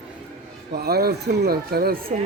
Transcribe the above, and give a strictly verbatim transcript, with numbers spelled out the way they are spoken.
Arasınlar, tarasınlar.